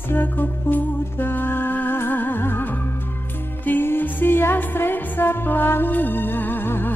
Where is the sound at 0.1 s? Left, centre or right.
Left.